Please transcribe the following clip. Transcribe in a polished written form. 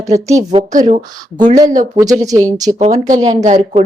ప్రతి ఒక్కరూ గుళ్ళల్లో పూజలు చేయించి పవన్ కళ్యాణ్ గారు కూడా.